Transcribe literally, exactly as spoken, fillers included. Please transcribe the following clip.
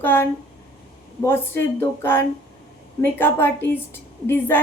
দোকান, বস্ত্রের দোকান, makeup artist, design.